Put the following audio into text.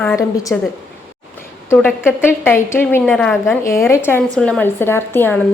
ആരംഭിച്ചത്. തുടക്കത്തിൽ ടൈറ്റിൽ വിന്നറാകാൻ ഏറെ ചാൻസുള്ള മത്സരാർത്ഥിയാണെന്ന്.